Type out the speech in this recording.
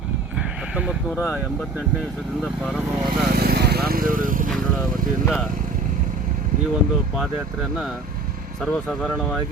1988ನೇ ಇಸ್ವಿಯಿಂದ ಪ್ರಾರಂಭವಾದ ನಮ್ಮ ರಾಮದೇವರ ಯುವಕ ಮಂಡಳ ವತಿಯಿಂದ ಈ ಒಂದು ಪಾದಯಾತ್ರೆಯನ್ನು ಸರ್ವಸಾಧಾರಣವಾಗಿ.